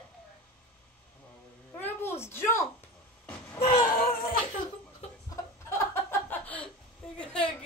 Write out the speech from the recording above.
Rebels, jump!